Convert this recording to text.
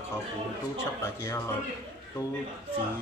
Qhov kuv hlub tshaj plaws ces yog los hlub txiv.